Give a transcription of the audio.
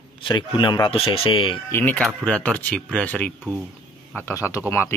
1600 cc. Ini karburator Zebra 1000 atau 1,3.